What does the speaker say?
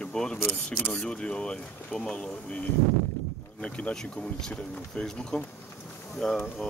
Borbe, sigurno ljudi pomalo i na neki način komuniciraju Facebookom. Ja.